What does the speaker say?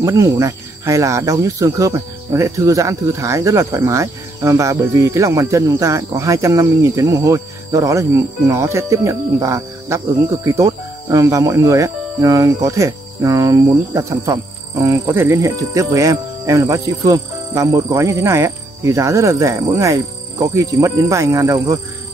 Mất ngủ này hay là đau nhức xương khớp này, nó sẽ thư giãn thư thái rất là thoải mái. Và bởi vì cái lòng bàn chân chúng ta có 250.000 tuyến mồ hôi, do đó là nó sẽ tiếp nhận và đáp ứng cực kỳ tốt. Và mọi người ấy, có thể muốn đặt sản phẩm có thể liên hệ trực tiếp với em là bác sĩ Phương. Và một gói như thế này ấy, thì giá rất là rẻ, mỗi ngày có khi chỉ mất đến vài ngàn đồng thôi.